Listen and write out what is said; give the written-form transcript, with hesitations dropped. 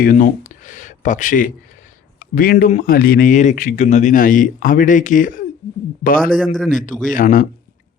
ചെയ്യുന്നു. പക്ഷേ വീണ്ടും അലീനയെ രക്ഷിക്കുന്നതിനായി അവിടേക്ക് ബാലചന്ദ്രൻ എത്തുകയാണ്.